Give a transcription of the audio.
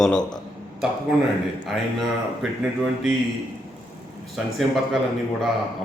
తప్పకుండా అండి. ఆయన పెట్టినటువంటి సంక్షేమ పథకాలన్నీ కూడా.